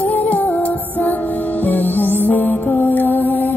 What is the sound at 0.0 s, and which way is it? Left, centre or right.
Music, left.